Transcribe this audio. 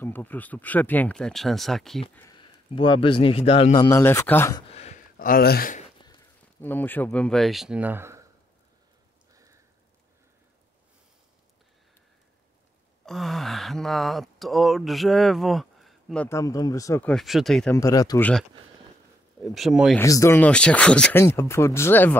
Są po prostu przepiękne trzęsaki. Byłaby z nich idealna nalewka, ale no musiałbym wejść na to drzewo, na tamtą wysokość przy tej temperaturze, przy moich zdolnościach wchodzenia po drzewa.